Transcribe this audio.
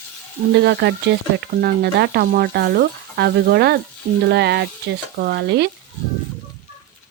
ముందుగా కట్ చేసి పెట్టుకున్నాం కదా టమోటాలు, అవి కూడా ఇందులో యాడ్ చేసుకోవాలి.